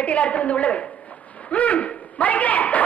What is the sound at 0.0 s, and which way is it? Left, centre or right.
Speech, left.